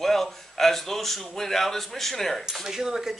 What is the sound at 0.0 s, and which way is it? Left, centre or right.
A man's voice, centre.